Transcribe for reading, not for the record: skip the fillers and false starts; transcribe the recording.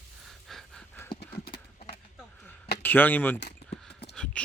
기왕이면.